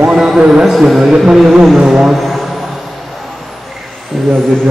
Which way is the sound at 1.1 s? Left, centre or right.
Centre.